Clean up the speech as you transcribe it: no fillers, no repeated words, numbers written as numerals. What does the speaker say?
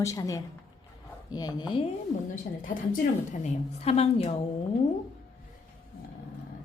샤넬. 이 아이는 몬노 샤넬 다 담지를 못하네요. 사막여우.